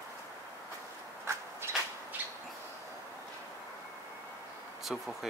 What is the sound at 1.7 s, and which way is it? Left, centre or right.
Bird, right.